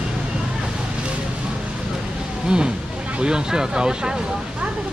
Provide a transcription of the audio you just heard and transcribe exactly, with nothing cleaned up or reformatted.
嗯，不用下高雄了。